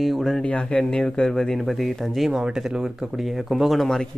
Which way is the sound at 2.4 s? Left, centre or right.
Centre.